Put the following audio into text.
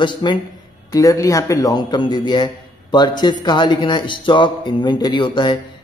Investment clearly यहाँ पे long term दे दिया है। परचेज कहाँ लिखना है, स्टॉक इन्वेंटरी होता है।